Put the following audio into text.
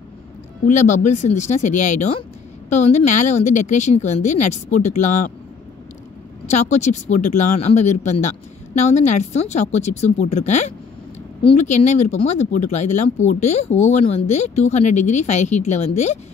உள்ளே பபுள்ஸ் இருந்துச்சுன்னா சரியாயிடும். இப்போ வந்து மேலே வந்து டெக்கரேஷனுக்கு வந்து நட்ஸ் போட்டுக்கலாம், சாக்கோ சிப்ஸ் போட்டுக்கலாம், நம்ம விருப்பம்தான். நான் வந்து நட்ஸும் சாக்கோ சிப்ஸும் போட்டிருக்கேன். உங்களுக்கு என்ன விருப்பமோ அது போட்டுக்கலாம். இதெல்லாம் போட்டு ஓவன் வந்து 200 டிகிரி ஃபயர் ஹீட்டில் வந்து